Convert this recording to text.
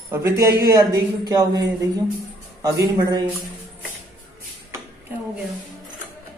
और प्रीति आइए यार, देखियो क्या हो गया ये, देखियो आगे नहीं बढ़ रही है। क्या हो गया?